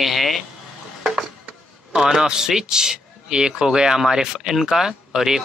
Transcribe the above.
हैं on off switch, एक हो गया हमारे फैन का और एक।